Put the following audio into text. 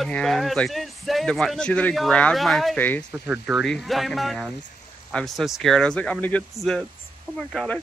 Hands, like, the one, she literally grabbed my face with her dirty fucking hands. I was so scared. I was like, I'm gonna get zits. Oh my god, I